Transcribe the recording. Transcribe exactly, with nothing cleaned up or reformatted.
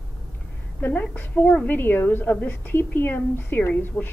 The next four videos of this T P M series will